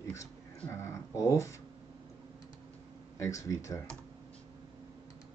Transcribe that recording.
Of excavator.